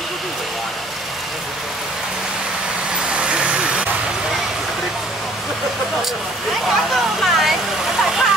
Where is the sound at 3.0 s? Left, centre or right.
Centre.